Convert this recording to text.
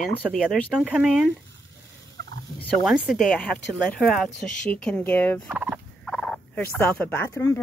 So the others don't come in. So once a day I have to let her out so she can give herself a bathroom.